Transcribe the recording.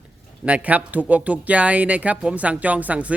นะครับถูกอกถูกใจนะครับผมสั่งจองสั่งซื้อ